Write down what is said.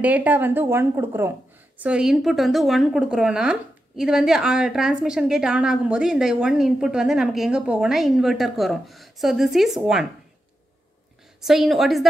Data வந்து 1 கொடுக்குறோம். So input வந்து 1 கொடுக்குறோன்னா இது வந்து transmission gate on ஆகும்போது இந்த 1 இன்புட் வந்து நமக்கு எங்கே போகும்னா இன்வெர்ட்டருக்கு வரும். So this is 1. So in what is the